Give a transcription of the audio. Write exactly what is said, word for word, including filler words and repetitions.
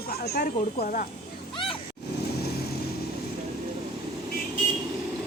ആൾക്കാർ കൊടുക്കും, അതാ.